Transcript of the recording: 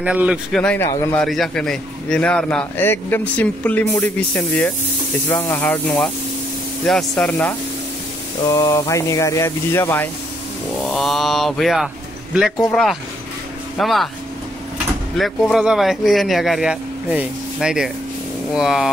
Final लुक्सखौ नायनो हागोन मारै जाखो नै बेनो आरोना, एकदम सिम्पलि मडिफिकेसन, बेयो एसेबां हार्ड नङा, जास्ट आरोना। भाइनि गारिया बिदि जाबाय। वाव भैया, ब्लेक कब्रा नामा? ब्लेक कब्रा जाबाय भैयानिया गारिया, नै नायदो। वाव।